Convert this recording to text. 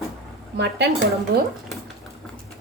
Mutton குழம்பு.